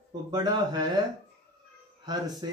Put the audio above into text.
वो बड़ा है हर से।